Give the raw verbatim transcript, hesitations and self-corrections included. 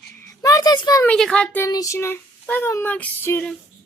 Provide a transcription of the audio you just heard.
Mertens vermedi kartların içine. Ben almak istiyorum.